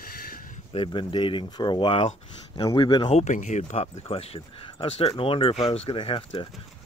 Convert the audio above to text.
They've been dating for a while, and we've been hoping he would pop the question. I was starting to wonder if I was going to have to